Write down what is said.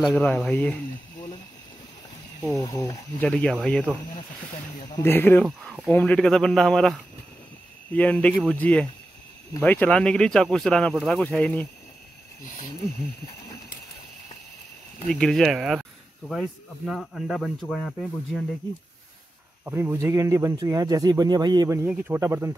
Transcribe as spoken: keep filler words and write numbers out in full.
लग रहा है भाई ये। ओहो जल गया भाई ये तो, देख रहे हो ऑमलेट कैसा बन रहा हमारा। ये अंडे की भुर्जी है भाई, चलाने के लिए चाकू से चलाना पड़ रहा, कुछ है ही नहीं, ये गिर जाएगा यार। तो गाइस अपना अंडा बन चुका है यहाँ पे, भुर्जी अंडे की, अपनी भुर्जी की अंडी बन चुकी है। जैसे ही बनी है भाई ये बनी है कि छोटा बर्तन था।